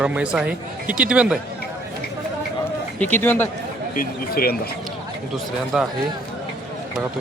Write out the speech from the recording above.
म्हैस आहे. ही किती वेंदा आहे? ही किती वेंदा आहे? ही दुसऱ्यांदा. दुसऱ्यांदा आहे. बघा.